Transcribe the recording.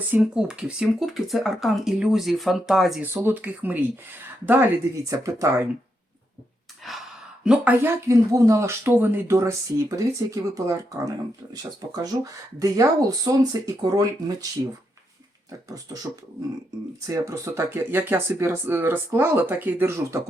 Сім кубків. Сім кубків — це аркан ілюзій, фантазій, солодких мрій. Далі, дивіться, питаю. Ну, а як він був налаштований до Росії? Подивіться, які випали аркани. Я вам зараз покажу. Диявол, сонце і король мечів. Так просто, щоб це я просто так, як я собі розклала, так я й держу в такому.